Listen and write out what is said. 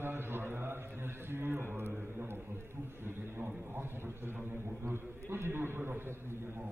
Johanna, bien sûr, le meilleur d'entre tous, gagnant du grand Super Groupe 2 et du Léopold Orsatti également.